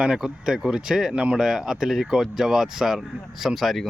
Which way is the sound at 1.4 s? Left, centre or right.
Centre.